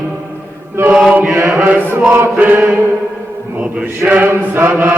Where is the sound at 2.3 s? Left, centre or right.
Right.